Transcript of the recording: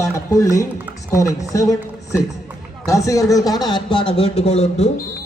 புள்ளி ஸ்கோரிங் 7-6. ரசிகர்களுக்கான அன்பான வேண்டுகோள் ஒன்று.